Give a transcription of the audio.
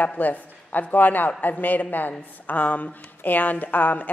List. I've gone out, I've made amends, and